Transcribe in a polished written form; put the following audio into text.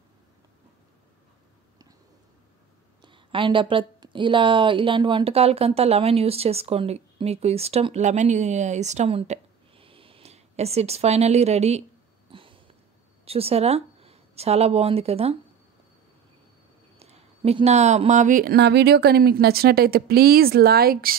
And ఇలాంటి వంటకాలకంతా lemon use చేసుకోండి, మీకు ఇష్టం లెమన్ ఇష్టం ఉంటే. Yes, it's finally ready. చూసారా, చాలా బాగుంది కదా. మీకు నా వీడియో కానీ మీకు నచ్చినట్టయితే ప్లీజ్ లైక్.